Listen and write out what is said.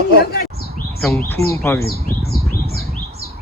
병풍바위입니다. 병풍바위.